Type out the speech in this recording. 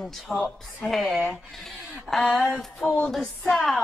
Tops here for the sale.